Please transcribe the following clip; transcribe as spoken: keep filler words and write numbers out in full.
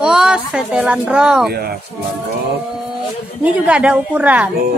Oh, setelan rok. Iya, setelan rok. Ini juga ada ukuran. Oh.